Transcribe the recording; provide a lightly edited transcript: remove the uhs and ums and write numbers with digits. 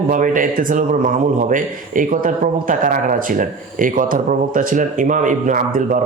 ভাবে এটা ইত্তেসালের উপর মাহমুল হবে, এই কথার প্রবক্তা কারা কারা ছিলেন? এই কথার প্রবক্তা ছিলেন ইমাম ইবনু আব্দুল বার।